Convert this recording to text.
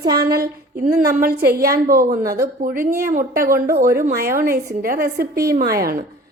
Channel. ഇന്ന് നമ്മൾ ചെയ്യാൻ പോകുന്നത് പുഴുങ്ങിയ മുട്ട കൊണ്ട് ഒരു മയോണൈസിന്റെ റെസിപ്പിയുമായാണ്.